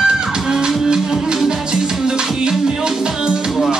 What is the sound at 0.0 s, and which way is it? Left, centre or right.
Music, right.